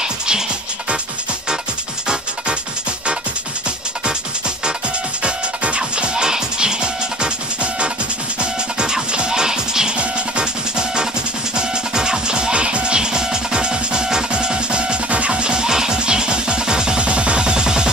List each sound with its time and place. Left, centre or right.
5.2 s music: right
8.4 s music: right